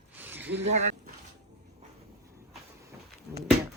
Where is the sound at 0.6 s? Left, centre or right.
Right.